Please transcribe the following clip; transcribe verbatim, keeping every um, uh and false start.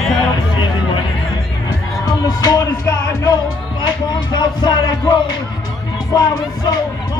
I'm the smartest guy I know. Five arms outside I grow. Wild and soul.